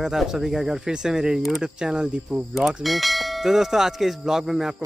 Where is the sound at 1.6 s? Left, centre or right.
Centre.